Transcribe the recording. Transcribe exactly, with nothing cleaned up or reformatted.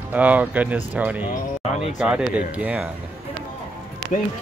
Oh goodness, Tony. Oh, Johnny got right it here. Again. Thank